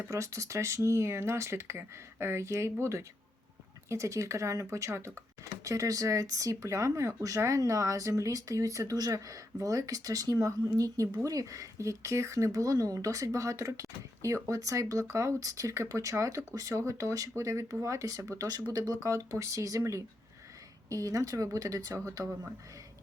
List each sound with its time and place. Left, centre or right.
0.0 s speech: right